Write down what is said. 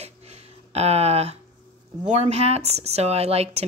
Warm hats, so I like to